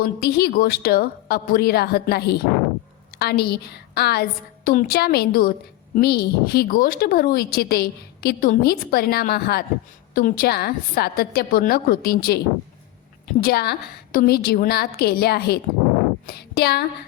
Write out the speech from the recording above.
कोणतीही गोष्ट अपुरी राहत नाही. आणि आज तुमच्या मेंदूत मी ही गोष्ट भरू इच्छिते की तुम्हीच परिणाम आहात तुमच्या सातत्यपूर्ण कृतींचे, ज्या तुम्ही जीवनात केल्या आहेत त्या.